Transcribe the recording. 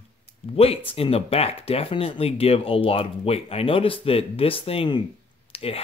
Weights in the back definitely give a lot of weight. I noticed that this thing, it